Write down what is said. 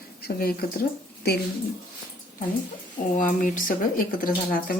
सगळे एकत्र तेल आणि ओवा, मीठ सगळं एकत्र झालं. आता.